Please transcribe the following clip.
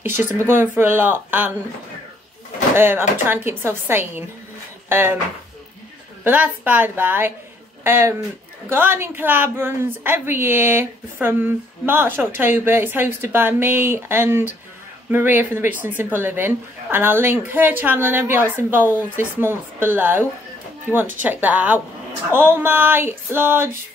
It's just I've been going through a lot and I've been trying to keep myself sane. But that's by the by. Gardening Collab runs every year from March to October. It's hosted by me and Maria from the Rich and Simple Living, and I'll link her channel and everybody else involved this month below if you want to check that out. All my large